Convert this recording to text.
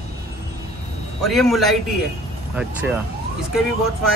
और ये मुलाइटी है। अच्छा। इसके भी बहुत फायदे।